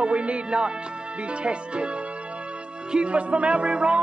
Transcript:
We need not be tested. Keep us from every wrong.